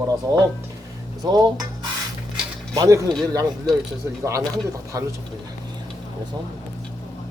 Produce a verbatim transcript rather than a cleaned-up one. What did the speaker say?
거라서. 그래서 만약에 그럼 얘를 양을 늘려야겠죠. 그래서 이거 안에 한 줄 다 다를 쳐버려요. 그래서.